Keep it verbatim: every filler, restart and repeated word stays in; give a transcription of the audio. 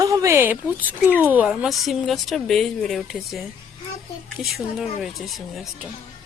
হবে পুচকু। আর আমার সিম গাছটা বেশ বেড়ে উঠেছে, কি সুন্দর হয়েছে সিম গাছটা।